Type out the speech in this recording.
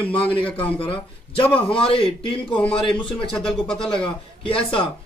मांगने का काम करा। जब हमारे टीम को, हमारे मुस्लिम रक्षा दल को पता लगा कि ऐसा